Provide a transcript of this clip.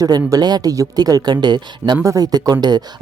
விளையாட்டு யுக்திகள் கண்டு நம்ப வைத்துக் கொண்டு.